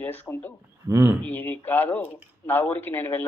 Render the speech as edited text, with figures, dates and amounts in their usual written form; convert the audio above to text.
చేసుకుంటూ ఇది కాదు, నా ఊరికి నేను.